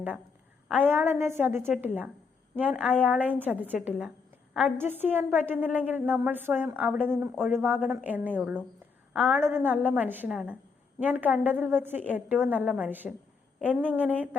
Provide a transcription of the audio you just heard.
അയാൾ എന്നെ ചതിച്ചിട്ടില്ല, ഞാൻ അയാളെയും ചതിച്ചിട്ടില്ല. അഡ്ജസ്റ്റ് ചെയ്യാൻ പറ്റുന്നില്ലെങ്കിൽ നമ്മൾ സ്വയം അവിടെ നിന്നും ഒഴിവാകണം എന്നേയുള്ളൂ. ആളൊരു നല്ല മനുഷ്യനാണ്, ഞാൻ കണ്ടതിൽ വച്ച് ഏറ്റവും നല്ല മനുഷ്യൻ എന്നിങ്ങനെ.